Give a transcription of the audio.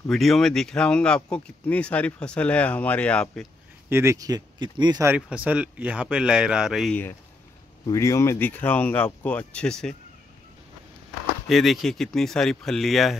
Video में दिख रहा होगा आपको कितनी सारी फसल है हमारे यहाँ पे। ये देखिए कितनी सारी फसल यहाँ पे लहरा रही है। वीडियो में दिख रहा होगा आपको अच्छे से। ये देखिए कितनी सारी फलियाँ।